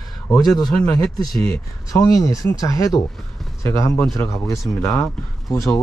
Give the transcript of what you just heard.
어제도 설명했듯이 성인이 승차해도, 제가 한번 들어가 보겠습니다. 후석.